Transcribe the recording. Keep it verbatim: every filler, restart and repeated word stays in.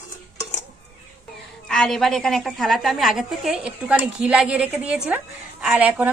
আর এবার এখানে একটা থালাতে আমি আগে থেকে একটুখানি ঘি লাগিয়ে রেখে দিয়েছিলাম, আর এখন।